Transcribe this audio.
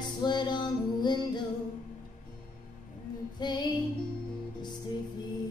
Sweat on the window, and the pain was 3 feet.